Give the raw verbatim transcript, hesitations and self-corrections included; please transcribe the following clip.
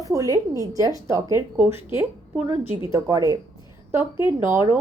ফুলের নির্যাস ত্বকের কোষকে পুনর্জীবিত করে, ত্বককে নরম।